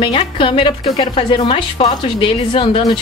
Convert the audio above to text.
A câmera, porque eu quero fazer umas fotos deles andando de